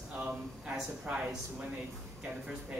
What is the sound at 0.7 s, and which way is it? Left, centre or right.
Speech, centre.